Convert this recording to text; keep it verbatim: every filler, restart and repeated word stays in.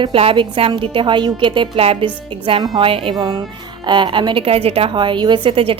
প্ল্যাব exam দিতে হয়, ইউকেতে প্ল্যাব এক্সাম হয় এবং আমেরিকায় যেটা হয়, ইউএসএতে যেটা।